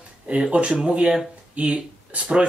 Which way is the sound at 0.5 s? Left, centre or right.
Right.